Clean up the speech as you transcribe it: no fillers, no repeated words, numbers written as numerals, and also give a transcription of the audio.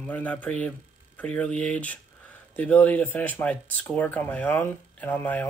Learned that pretty early age. The ability to finish my schoolwork on my own and on my